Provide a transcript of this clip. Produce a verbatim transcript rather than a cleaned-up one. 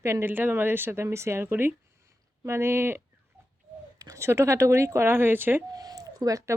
প্যান্ডেলটা তোমাদের সাথে আমি শেয়ার করি। মানে ছোটোখাটো করেই করা হয়েছে, খুব একটা।